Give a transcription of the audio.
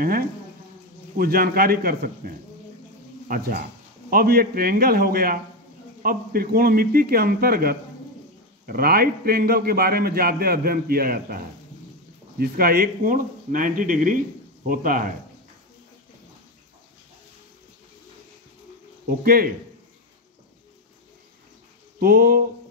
हैं, कुछ जानकारी कर सकते हैं। अच्छा, अब ये ट्रायंगल हो गया। अब त्रिकोणमिति के अंतर्गत राइट ट्रायंगल के बारे में ज्यादा अध्ययन किया जाता है, जिसका एक कोण 90 डिग्री होता है। ओके, तो।